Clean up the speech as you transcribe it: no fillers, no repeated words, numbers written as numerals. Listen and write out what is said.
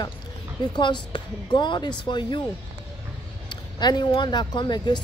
Because God is for you. Anyone that come against